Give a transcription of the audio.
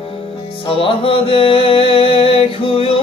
Sabaha dek.